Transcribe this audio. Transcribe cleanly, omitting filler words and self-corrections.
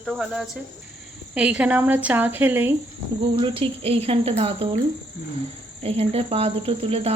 ভালো আছে। এইখানে আমরা চা খেলেই গুবলু ঠিক এইখানটা দাঁতল, এইখানটায় পা দুটো তুলে।